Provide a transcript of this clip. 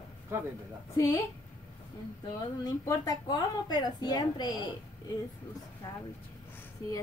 Cabe, ¿verdad? Sí, en todo, no importa cómo, pero siempre es usable. Sí.